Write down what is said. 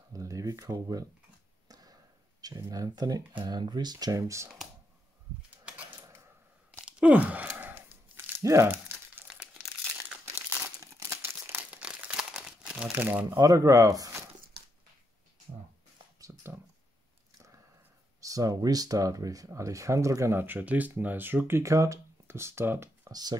Levi Colwill, Jaidon Anthony, and Reece James. Ooh. Yeah. Oh, come on, autograph. Oh, upside down. So we start with Alejandro Garnacho, at least a nice rookie card to start a